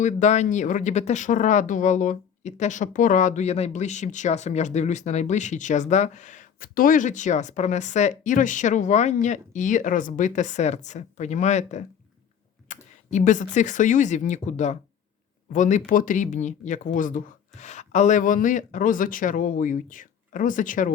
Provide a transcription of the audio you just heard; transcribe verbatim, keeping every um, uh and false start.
Дані, вроде бы те, що радувало, і те, що порадує найближчим часом, я ж дивлюсь на найближчий час, да? В той же час пронесе і розчарування, і розбите серце. Понімаєте? І без цих союзів нікуди. Вони потрібні, як воздух. Але вони розочаровують. Розочаровують.